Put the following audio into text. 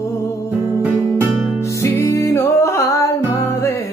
Sino alma de